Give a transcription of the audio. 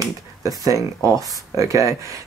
The thing off, okay?